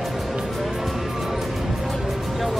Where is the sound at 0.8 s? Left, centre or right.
Centre.